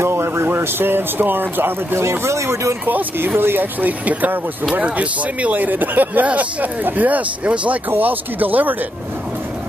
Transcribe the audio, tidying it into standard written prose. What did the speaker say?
Go everywhere, sandstorms, armadillos. So you really were doing Kowalski. You really actually... The car was delivered. You simulated. Yes, yes. It was like Kowalski delivered it.